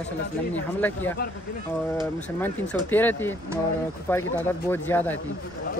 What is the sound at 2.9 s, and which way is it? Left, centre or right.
Speech, centre.